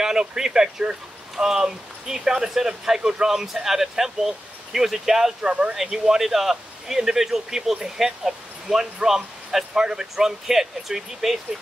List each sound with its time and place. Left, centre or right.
0.0 s a sound: centre
0.4 s speech: centre
5.5 s speech: right
5.8 s speech: centre